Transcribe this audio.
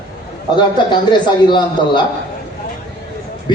ಅದರ ಅರ್ಥ ಕಾಂಗ್ರೆಸ್ ಆಗಿಲ್ಲ ಅಂತಲ್ಲ.